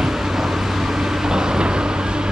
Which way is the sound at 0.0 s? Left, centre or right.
Centre.